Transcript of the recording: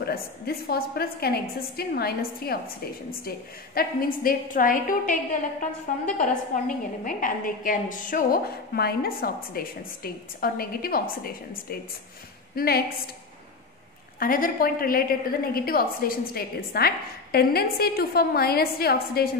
This phosphorus can exist in -3 oxidation state. That means they try to take the electrons from the corresponding element and they can show minus oxidation states or negative oxidation states. Next, another point related to the negative oxidation state is that tendency to form -3 oxidation